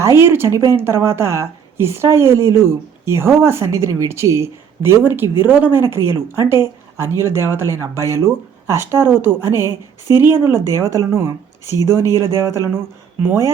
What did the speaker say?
యాయీరు చనిపోయిన తర్వాత ఇశ్రాయేలీలు యెహోవా సన్నిధిని విడిచి దేవునికి విరోధమైన క్రియలు, అంటే అన్యుల దేవతలైన బయలు, అష్టారోతు అనే సిరియనుల దేవతలను, సీదోనీయుల దేవతలను, మోయా